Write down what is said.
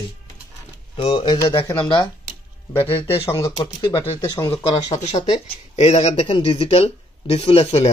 তো এই যে দেখেন আমরা ব্যাটারিতে সংযোগ করতেছি। ব্যাটারিতে সংযোগ করার সাথে সাথে এই জায়গায় দেখেন ডিজিটাল ডিসপ্লে চলে।